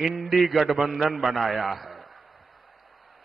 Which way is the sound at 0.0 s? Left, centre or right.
Centre.